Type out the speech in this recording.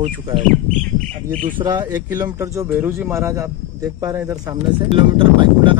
हो चुका है। अब ये दूसरा 1 किलोमीटर जो भेरूजी महाराज आप देख पा रहे हैं इधर सामने से, किलोमीटर पाइकुंडा।